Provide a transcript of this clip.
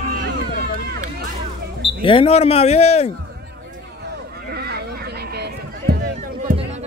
Bien, Norma, bien.